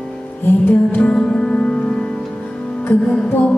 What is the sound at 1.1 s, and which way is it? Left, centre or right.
Music, centre.